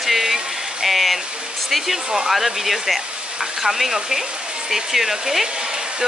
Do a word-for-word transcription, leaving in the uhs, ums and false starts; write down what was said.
And stay tuned for other videos that are coming, okay? Stay tuned, okay?